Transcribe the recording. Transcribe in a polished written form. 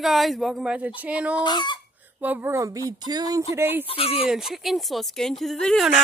Guys, welcome back to the channel. What we're gonna be doing today is feeding the chickens, so let's get into the video now.